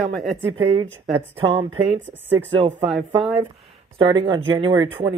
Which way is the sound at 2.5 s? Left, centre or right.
Right.